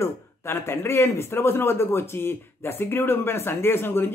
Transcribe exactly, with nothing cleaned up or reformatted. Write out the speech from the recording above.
తన తండ్రి అయిన విశ్రవసుని వద్దకు వచ్చి దశగ్రీవుడు పంపిన సందేశం గురించి.